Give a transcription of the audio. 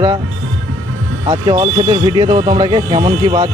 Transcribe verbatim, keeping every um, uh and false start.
আজকে অল সেটের ভিডিও দেবো তোমরাকে, কেমন কি বাজ।